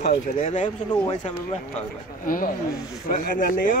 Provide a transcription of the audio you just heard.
Over there, they always have a wrap over. And then the